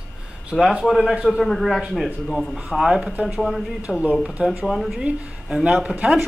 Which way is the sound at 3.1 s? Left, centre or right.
Right.